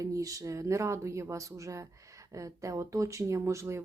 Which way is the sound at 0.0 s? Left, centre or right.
Right.